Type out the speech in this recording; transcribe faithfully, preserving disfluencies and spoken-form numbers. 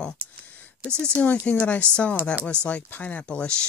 This is the only thing that I saw that was like pineapple-ish.